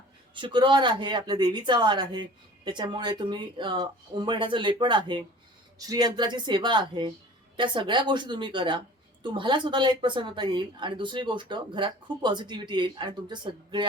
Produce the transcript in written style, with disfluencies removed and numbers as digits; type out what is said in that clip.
शुक्रवार आहे, आपल्या देवीचा वार आहे, त्याच्यामुळे तुम्ही उंबरठ्याचं लेपन आहे, श्रीयंत्राची सेवा आहे, त्या सगळ्या गोष्टी तुम्ही करा. तुम्हाला स्वतःला एक प्रसन्नता येईल आणि दुसरी गोष्ट, घरात खूप पॉझिटिव्हिटी येईल आणि तुमच्या सगळ्या.